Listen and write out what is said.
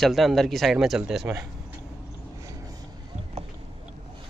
चलते हैं अंदर की साइड में चलते हैं इसमें।